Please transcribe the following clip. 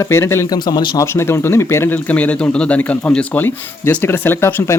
Parental income సంబంధించిన option అయితే ఉంటుంది. మీ పేరెంటల్ ఇన్కమ్ ఏదైతే ఉంటుందో దాన్ని కన్ఫర్మ్ చేసుకోవాలి. జస్ట్ ఇక్కడ సెలెక్ట్ ఆప్షన్ పైన.